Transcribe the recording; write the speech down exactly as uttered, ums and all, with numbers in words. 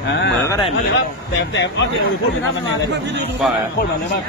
เหมือก็ได้เหมือ แต่แต่ออสเตรเลียพูดถึงมันเลย ว่าไง พูดมาเลยว่า